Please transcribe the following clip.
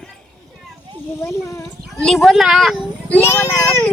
লিব না। লিব না।